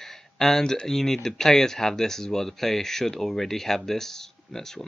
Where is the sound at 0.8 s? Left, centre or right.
Centre.